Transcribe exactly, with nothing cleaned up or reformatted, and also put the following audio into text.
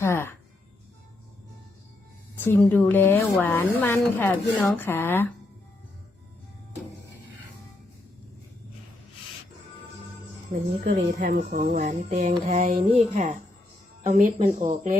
ค่ะ ชิมดูแล้วหวานมันค่ะพี่น้องค่ะ วันนี้ก็เลยทำของหวานแตงไทยนี่ค่ะ เอาเม็ดมันออกแล้ว